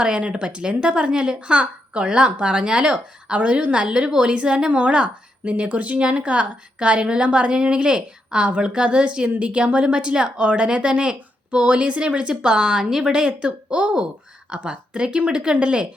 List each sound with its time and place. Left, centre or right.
0.0 s a woman's voice: right
0.4 s a woman's voice: right
3.3 s a woman's voice: right
3.8 s a woman's voice: right
4.7 s a woman's voice: right
5.6 s a woman's voice: right
8.4 s a woman's voice: right
8.7 s a woman's voice: right
12.3 s a woman's voice: right